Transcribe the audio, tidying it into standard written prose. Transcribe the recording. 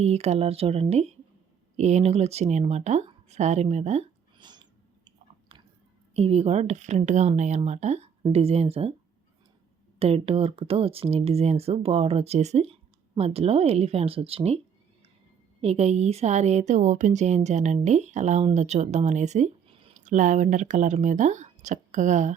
ఈ కలర్ చూడండి, ఏనుగులు వచ్చినాయి అనమాట శారీ మీద. ఇవి కూడా డిఫరెంట్గా ఉన్నాయి అన్నమాట డిజైన్స్. థ్రెడ్ వర్క్తో వచ్చింది డిజైన్స్. బార్డర్ వచ్చేసి మధ్యలో ఎలిఫెంట్స్ వచ్చినాయి. ఇక ఈ శారీ అయితే ఓపెన్ చేయించానండి, ఎలా ఉందో చూద్దాం అనేసి. లావెండర్ కలర్ మీద చక్కగా.